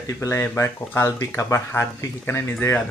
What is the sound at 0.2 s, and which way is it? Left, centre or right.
Speech, left.